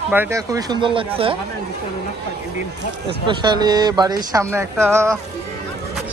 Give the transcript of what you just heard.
বাড়িটা খুবই সুন্দর লাগছে, স্পেশালি বাড়ির সামনে একটা।